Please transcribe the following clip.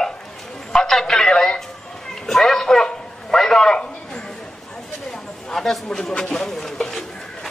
பச்சை கிளிகளை ரேஸ்கோர்ஸ் மைதானம். அட்ரஸ் மட்டும் சொல்லுங்க மேடம்.